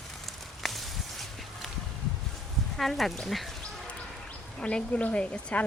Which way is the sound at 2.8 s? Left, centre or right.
Centre.